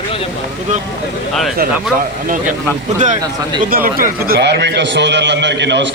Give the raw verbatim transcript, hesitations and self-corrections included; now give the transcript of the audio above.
కార్మిక సోదరులందరికీ నమస్కారం.